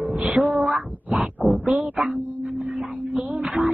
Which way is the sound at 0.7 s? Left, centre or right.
Centre.